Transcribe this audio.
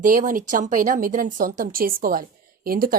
దేవాని చంపైనా మిథునని సొంతం చేసుకోవాలి. ఎందుకంటే.